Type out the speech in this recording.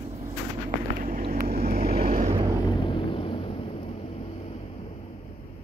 (no speech)